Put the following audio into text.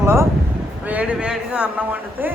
వేడి వేడిగా అన్నం వండితే.